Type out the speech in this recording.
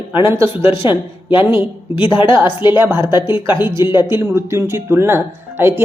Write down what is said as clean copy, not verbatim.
अनंत सुदर्शन यांनी गिधाडं असलेल्या भारतातील काही जिल्ह्यातील मृत्यूंची तुलना.